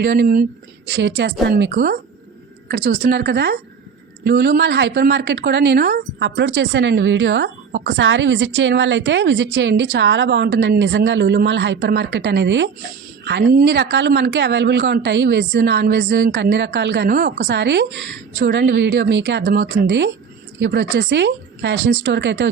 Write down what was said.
వీడియోని షేర్ చేస్తున్నాను మీకు. ఇక్కడ చూస్తున్నారు కదా, లులు mall hyper market కూడా నేను అప్లోడ్ చేశానండి వీడియో. ఒక్కసారి విజిట్ చేయని వాళ్ళైతే విజిట్ చేయండి, చాలా బాగుంటుందండి నిజంగా. లులు mall hyper market అనేది అన్ని రకాలు మనకి అవైలబుల్గా ఉంటాయి, veg, non veg, ఇంకా అన్ని రకాలుగాను. ఒక్కసారి చూడండి వీడియో, మీకే అర్థమవుతుంది. ఇప్పుడు వచ్చేసి ఫ్యాషన్ స్టోర్కి అయితే.